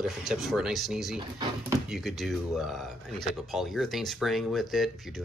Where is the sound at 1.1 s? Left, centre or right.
Centre.